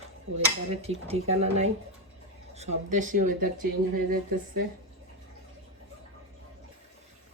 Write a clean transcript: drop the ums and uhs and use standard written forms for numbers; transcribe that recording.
ওয়েদারে ঠিক ঠিকানা নাই, সব দেশে ওয়েদার চেঞ্জ হয়ে যাইতেছে।